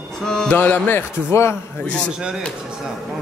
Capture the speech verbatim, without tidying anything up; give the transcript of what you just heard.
Dans la mer, tu vois. Je sais- J'arrête, c'est ça.